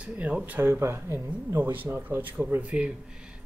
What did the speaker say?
In October in Norwegian Archaeological Review.